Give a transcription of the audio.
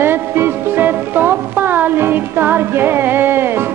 Με τις ψευτοπαλικαριές.